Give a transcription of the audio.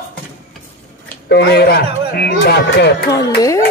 Tumira. Basket. Galing.